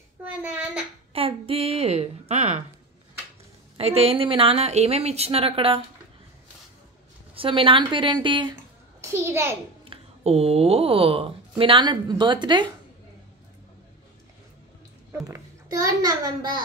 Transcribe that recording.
మా నాన్న. అబ్బే. అయితే ఏంది మీ నాన్న ఏమేమి ఇచ్చినారు అక్కడ? సో మీ నాన్న పేరేంటి? కిరణ్. ఓ, మీ నాన్న birthday? 3rd November.